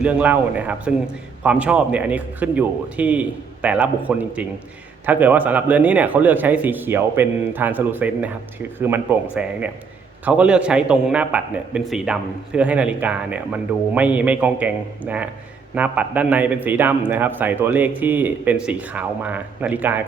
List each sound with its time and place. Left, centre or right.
0.0 s a man's voice: centre